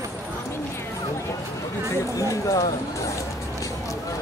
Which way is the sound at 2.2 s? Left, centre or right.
Left.